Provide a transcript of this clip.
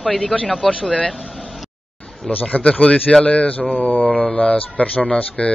Políticos, sino por su deber. Los agentes judiciales o las personas que